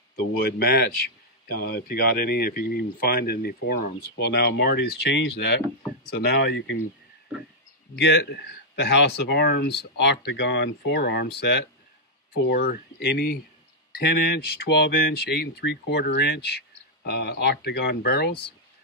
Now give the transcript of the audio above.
The wood match, if you got any, if you can even find any forearms. Well, now Marty's changed that. So now you can get the House of Arms Octagon forearm set for any 10-inch, 12-inch, 8 3/4 inch octagon barrels.